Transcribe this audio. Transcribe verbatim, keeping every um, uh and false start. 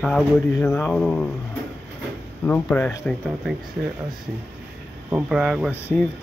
A água original não, não presta, então tem que ser assim. Comprar água assim.